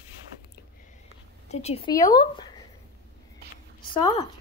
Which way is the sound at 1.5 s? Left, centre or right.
Centre.